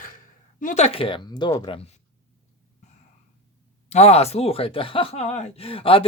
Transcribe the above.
Ну таке, добре. А, слухайте, ха-ха. А.